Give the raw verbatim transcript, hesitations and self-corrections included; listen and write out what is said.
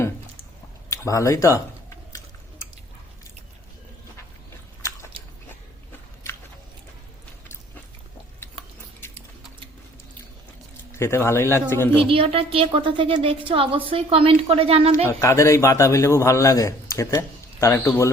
ভালোই তো। খেতে ভালোই লাগছে কিন্তু। ভিডিওটা কে কোথা থেকে দেখছো অবশ্যই কমেন্ট করে জানাবে। আর কাদের এই বাতাবি লেবু ভালো লাগে খেতে তারা একটু বলবে।